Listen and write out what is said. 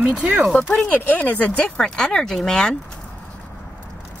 Me too. But putting it in is a different energy, man.